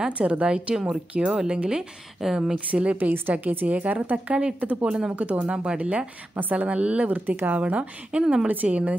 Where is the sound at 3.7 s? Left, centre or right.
Right.